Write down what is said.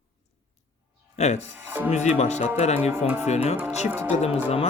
Evet, müziği başlattı. Herhangi bir fonksiyonu yok. Çift tıkladığımız zaman